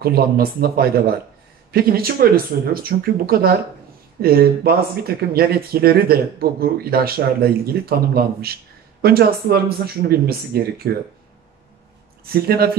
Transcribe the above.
Kullanmasında fayda var. Peki niçin böyle söylüyoruz? Çünkü bu kadar bazı bir takım yan etkileri de bu ilaçlarla ilgili tanımlanmış. Önce hastalarımızın şunu bilmesi gerekiyor. Sildenafil.